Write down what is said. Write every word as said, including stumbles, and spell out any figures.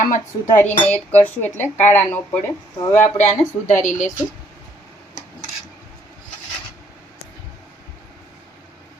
આમ જ સુધારીને એડ કરશું એટલે કાળા ન પડે. તો હવે આપણે આને સુધારી લેશું.